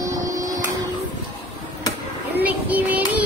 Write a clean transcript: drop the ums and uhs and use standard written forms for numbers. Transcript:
என்னைக்கு.